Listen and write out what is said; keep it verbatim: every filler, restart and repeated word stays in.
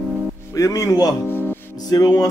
What you mean what? You say we want